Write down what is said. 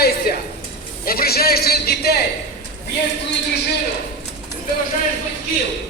Ображаєш своїх дітей, б'єш свою дружину, зневажаєш батьків.